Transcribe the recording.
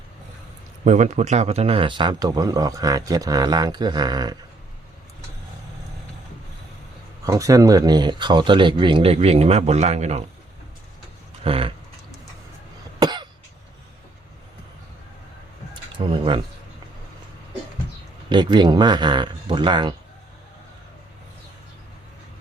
เมื่อวันพุธลาวพัฒนาสามตัวมันออก575ล่างคือ5ของเส้นมืดนี่ เขาตัวเลขวิ่งเลขวิ่งนี่มาบนล่างพี่น้อง หา หนึ่งวัน เลขวิ่งมาหาบนล่าง